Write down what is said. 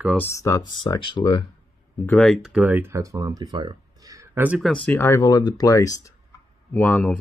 Because that's actually great, great headphone amplifier. As you can see, I've already placed one of